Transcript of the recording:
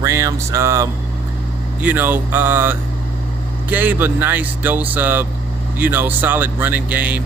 Rams, gave a nice dose of, solid running game.